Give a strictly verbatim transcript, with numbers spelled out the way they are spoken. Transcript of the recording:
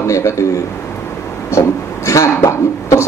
เนี่ยก็คือ ผมคาดหวังต้อง